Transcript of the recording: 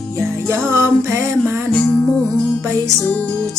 อย่ายอมแพ้มันมุ่งไปสู่